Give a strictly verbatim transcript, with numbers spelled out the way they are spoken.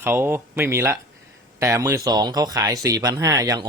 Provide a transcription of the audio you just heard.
เขาไม่มีละ แต่มือสองเขาขาย สี่พันห้าร้อย ยัง